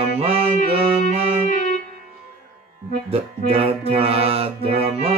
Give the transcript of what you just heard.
म ग म ध ध ध ध म।